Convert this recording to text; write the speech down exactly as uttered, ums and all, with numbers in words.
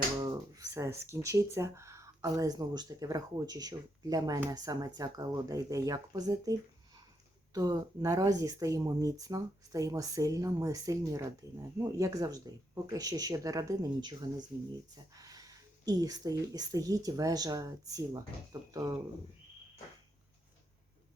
Все скінчиться. Але знову ж таки, враховуючи, що для мене саме ця колода йде як позитив, то наразі стаємо міцно, стаємо сильно, ми сильні родини. Ну, як завжди, поки що щодо родини нічого не змінюється. І стоїть, стоїть вежа ціла. Тобто.